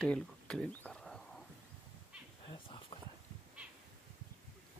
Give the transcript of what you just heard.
Tell को clean कर रहा है, साफ कर रहा है।